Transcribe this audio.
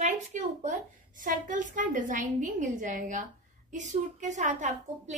Stripes के ऊपर circles का डिजाइन भी मिल जाएगा। इस सूट के साथ आपको।